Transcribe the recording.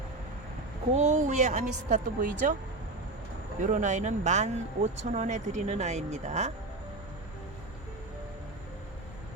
그 위에 아미스타 또 보이죠? 요런 아이는 15,000원에 드리는 아이입니다.